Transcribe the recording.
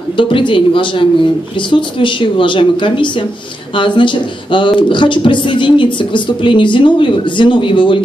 Добрый день, уважаемые присутствующие, уважаемая комиссия. Значит, хочу присоединиться к выступлению Зиновьевой Ольги.